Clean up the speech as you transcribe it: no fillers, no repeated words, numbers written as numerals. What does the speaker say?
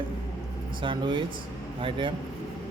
Sandwich item.